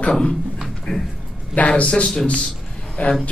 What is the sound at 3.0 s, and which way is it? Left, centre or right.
Speech, left.